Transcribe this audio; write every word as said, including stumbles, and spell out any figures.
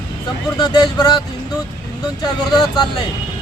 संपूर्ण देशभरात हिंदू हिंदूंच्या विरोधात चाललंय.